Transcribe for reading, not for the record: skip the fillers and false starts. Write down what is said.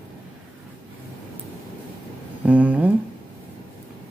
1.